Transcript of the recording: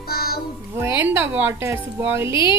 When the water's boiling.